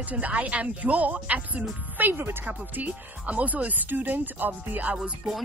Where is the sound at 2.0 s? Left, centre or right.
Right.